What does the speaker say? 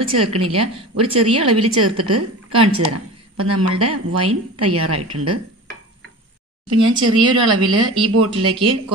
ചേർക്കണില്ല, ഒരു ചെറിയ അളവിൽ ചേർത്തിട്ട് കാണിച്ചു തരാം. അപ്പം നമ്മളുടെ വൈൻ തയ്യാറായിട്ടുണ്ട്. അപ്പം ഞാൻ ചെറിയൊരു അളവിൽ ഈ ബോട്ടിലേക്ക്.